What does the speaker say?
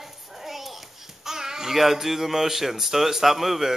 You gotta do the motion. Stop moving.